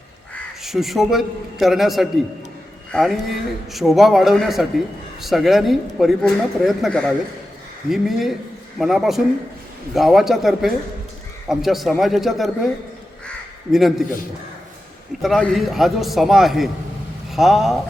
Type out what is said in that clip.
सुशोभित करण्यासाठी आणि शोभा वाढवण्यासाठी सगळ्यांनी परिपूर्ण प्रयत्न करावेत, ही मी मनापासून गावाच्यातर्फे, आमच्या समाजाच्यातर्फे विनंती करतो. तर हा जो समा आहे हा.